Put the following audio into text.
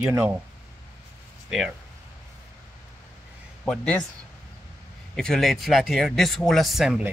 You know, there. But this, if you lay it flat here, this whole assembly.